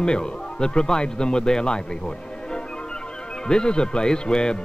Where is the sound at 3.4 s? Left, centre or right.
Left.